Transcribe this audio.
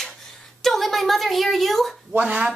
Don't let my mother hear you. What happened?